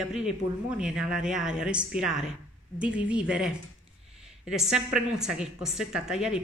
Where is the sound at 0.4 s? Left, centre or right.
Left.